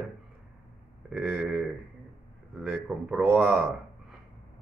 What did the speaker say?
Le compró a